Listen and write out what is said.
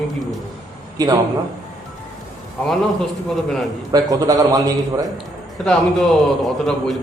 কী বলবো? কি নাম আপনার? আমার নাম ষষ্ঠীপদ ব্যানার্জি। প্রায় কত টাকার মাল নিয়ে গেছে প্রায়? সেটা আমি তো অতটা।